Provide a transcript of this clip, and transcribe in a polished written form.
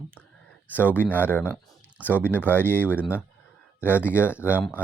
സൗബിൻ ആരാണ്? സൗബിന്റെ ഭാര്യയായി വരുന്ന രാധിക രാം.